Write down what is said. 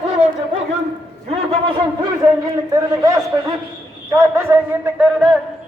Yıl önce bugün yurdumuzun tüm zenginliklerini gasp edip kendi zenginliklerine.